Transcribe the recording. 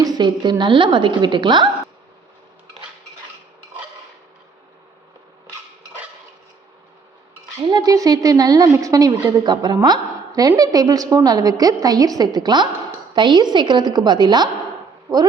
சேர்த்து நல்லா வதக்கி விட்டுக்கலாம். எல்லாத்தையும் சேர்த்து நல்லா மிக்ஸ் பண்ணி விட்டதுக்கு அப்புறமா 2 டேபிள் ஸ்பூன் அளவுக்கு தயிர் சேர்த்துக்கலாம். தயிர் சேர்க்குறதுக்கு பதிலாக 1